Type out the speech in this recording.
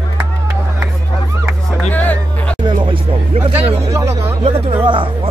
Loxo ci kaw, yëkkati leen loxo, yëkkati leen, voilà.